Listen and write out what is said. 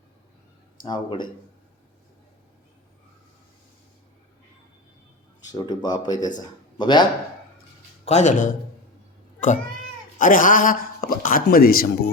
अवघड आहे. शेवटी बाप आहे त्याचा. बाब्या, काय झालं काय? अरे हा हा, आतमध्ये आहे शंभू.